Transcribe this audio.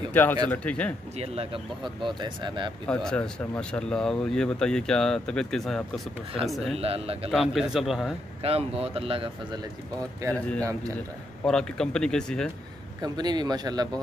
क्या हाल चाल है? ठीक है जी, अल्लाह का बहुत बहुत एहसान है आपकी। अच्छा अच्छा, माशाअल्लाह। और ये बताइए क्या तबीयत कैसा है आपका? सब खैरियत से है? अल्लाह का। काम कैसे चल रहा है? काम बहुत अल्लाह का फजल है जी, बहुत प्यारा काम चल रहा है। और आपकी कंपनी कैसी है? कंपनी भी माशाअल्लाह बहुत।